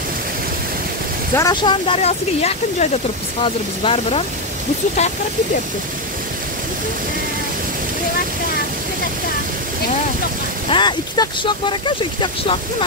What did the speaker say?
Zarafshon daryosiga yaqin joyda turibmiz hozir biz baribir ham. Bu suv qayoqqa qarab ketyapti? Ha, ikkita qishloq bor ekan, shu ikkita qishloqni.